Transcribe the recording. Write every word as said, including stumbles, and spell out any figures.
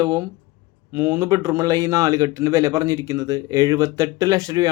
മൂന്ന് ബെഡ്റൂമുള്ള ഈ നാല് കെട്ടിന് വില പറഞ്ഞിരിക്കുന്നത് എഴുപത്തെട്ട് ലക്ഷം രൂപ.